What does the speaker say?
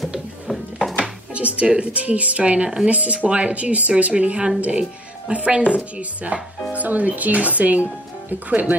I just do it with a tea strainer, and this is why a juicer is really handy. My friend's a juicer. Some of the juicing equipment.